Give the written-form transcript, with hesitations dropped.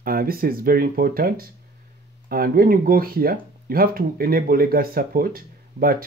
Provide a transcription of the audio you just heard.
This is very important. And when you go here, you have to enable legacy support, but